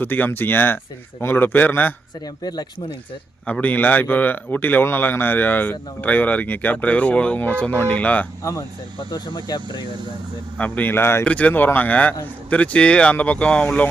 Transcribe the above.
சுற்றி காமிச்சிங்க. சரிங்க சார். உங்களோட பேர் என்ன? சார், என் பேர் லக்ஷ்மணுங்க சார். அப்படிங்களா? இப்போ ஊட்டியில் எவ்வளோ நாளாங்கண்ணா டிரைவராக இருக்கீங்க? கேப் டிரைவர் உங்கள் சொந்த வண்டிங்களா? ஆமாங்க சார், 10 வருஷமாக கேப் டிரைவர் தாங்க சார். அப்படிங்களா? திருச்சிலேருந்து வரோம் நாங்கள். ஆ சார். திருச்சி அந்த பக்கம்.